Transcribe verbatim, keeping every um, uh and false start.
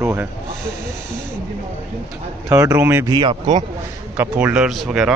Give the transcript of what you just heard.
रो है। Third row में भी आपको कप होल्डर्स वगैरह।